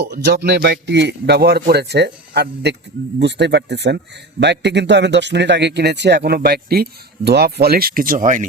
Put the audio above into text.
যত্নে বাইকটি ব্যবহার করেছে, আর বুঝতেই পারতেছেন বাইকটি কিন্তু আমি 10 মিনিট আগে কিনেছি, এখনো বাইকটি ধোয়া পলিশ কিছু হয়নি।